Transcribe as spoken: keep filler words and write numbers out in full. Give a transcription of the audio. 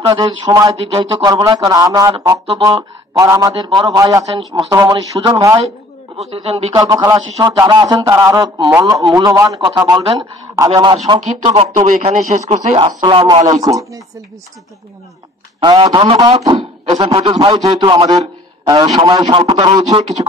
আপনাদের সময় দীর্ঘায়িত করবো না, কারণ আমার বক্তব্য পর আমাদের বড় ভাই আছেন মোস্তফা মনি সুজন ভাই উপস্থিত আছেন, বিকল্প খালাসি সহ যারা আছেন তারা আরো মূল্যবান কথা বলবেন। আমি আমার সংক্ষিপ্ত বক্তব্য এখানে শেষ করছি। আসসালামু আলাইকুম। ধন্যবাদ এস এম ফেরদৌস ভাই। যেহেতু আমাদের সময়ের স্বল্পতা রয়েছে, কিছু।